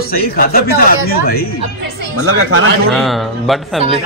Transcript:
सही खाता पीता आदमी हूँ भाई, मतलब क्या खाना छोड़। हाँ, बट फैमिली।